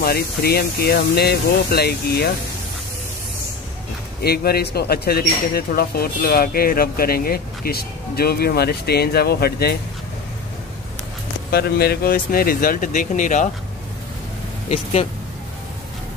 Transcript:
हमारी 3M की है, हमने वो अप्लाई की है। एक बार इसको अच्छे तरीके से थोड़ा फोर्स लगा के रब करेंगे कि जो भी हमारे स्टेन्स है वो हट जाएं। पर मेरे को इसमें रिज़ल्ट दिख नहीं रहा। इसके।